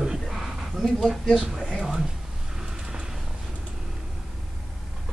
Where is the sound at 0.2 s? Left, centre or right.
Centre.